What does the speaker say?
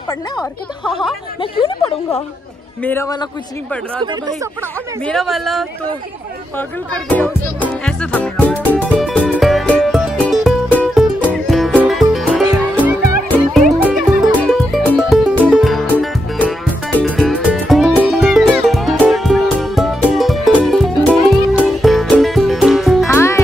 पढ़ना है और कहता हाँ हाँ मैं क्यों नहीं पढ़ूंगा। मेरा वाला कुछ नहीं पढ़ रहा था भाई, मेरा वाला तो पागल कर दिया उसने। ऐसा था मेरा वाला।